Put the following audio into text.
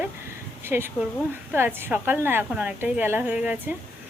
শেষ করব। তো আজ সকাল না, এখন অনেকটাই বেলা হয়ে গেছে।